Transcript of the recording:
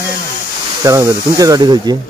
4 झाली. तुमच्या गाडी खायची?